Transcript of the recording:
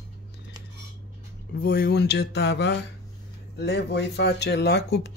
Voi unge tava, le voi face la cuptor.